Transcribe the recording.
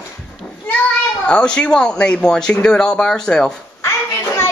No, I won't. Oh, she won't need one. She can do it all by herself. I'm taking my